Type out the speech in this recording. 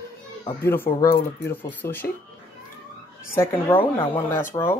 A beautiful roll of beautiful sushi. Second roll, now one last roll.